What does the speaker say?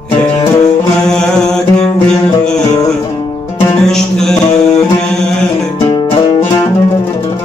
الأماكن كلها مشتاقة لك.